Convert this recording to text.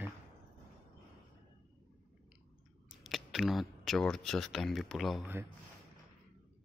कितना ज़बरदस्त MB pulao है।